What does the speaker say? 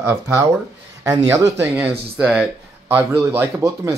Of power. And the other thing is that I really like about them is